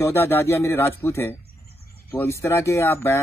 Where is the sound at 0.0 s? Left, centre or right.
Left.